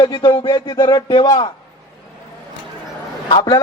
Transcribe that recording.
जिथं उभे आहे तिथं रथ ठेवा. आपल्याला.